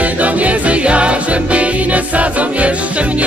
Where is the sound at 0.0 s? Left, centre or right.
Right.